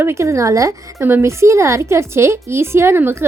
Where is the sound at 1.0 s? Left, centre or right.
Right.